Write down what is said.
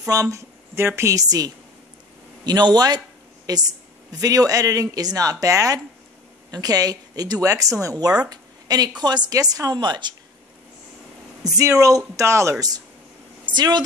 From their PC. You know what? It's video editing is not bad. Okay, they do excellent work, and it costs, guess how much? $0. $0.